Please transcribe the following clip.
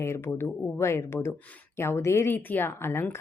ಇರ್ಬೋದು, ಹೂವು ಇರ್ಬೋದು, ಯಾವುದೇ ರೀತಿಯ ಅಲಂಕಾರ.